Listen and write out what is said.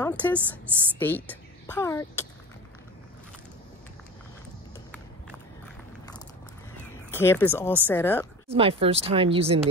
Pocahontas State Park. Camp is all set up. This is my first time using